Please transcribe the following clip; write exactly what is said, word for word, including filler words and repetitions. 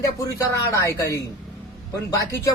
पूर्वीचा राडा ऐकायला येईल, पण बाकीच्या.